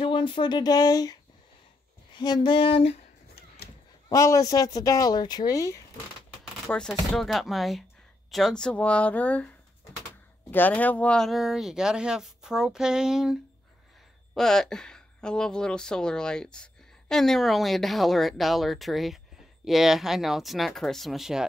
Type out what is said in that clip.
Doing for today. And then, while I was at the Dollar Tree, of course, I still got my jugs of water. You gotta have water. You gotta have propane. But I love little solar lights. And they were only $1 at Dollar Tree. Yeah, I know, it's not Christmas yet.